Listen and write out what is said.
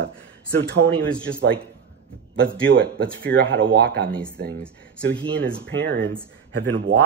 So Tony was just like, let's do it. Let's figure out how to walk on these things. So he and his parents have been walking.